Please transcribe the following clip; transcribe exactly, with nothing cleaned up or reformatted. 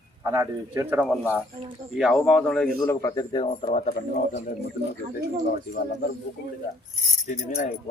అలాంటివి చేర్చడం వల్ల ఈ ఆవు మాంసంలో హిందువులకు ప్రత్యేక దైవం, తర్వాత పంది మాంసం ముస్లింలకు వ్యతిరేకం కాబట్టి వాళ్ళందరూ మూకుమ్మడిగా దీని మీద.